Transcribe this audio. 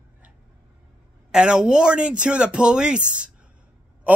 And a warning to the police.